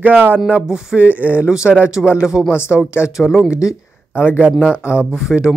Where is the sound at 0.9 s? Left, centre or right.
Right.